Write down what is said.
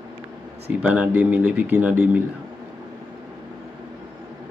Si pa nan 2000, epi ki nan 2000 la.